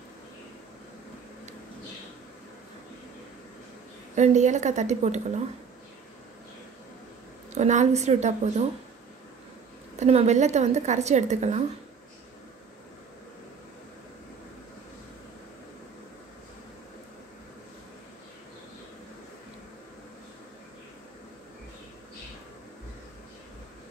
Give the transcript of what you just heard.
2 ஏலக்காய் தட்டி போட்டுக்கலாம். ஒரு 4 விசில் விட்டால் போதும். இப்போ நம்ம வெல்லத்தை வந்து கரைச்சி எடுத்துக்கலாம்.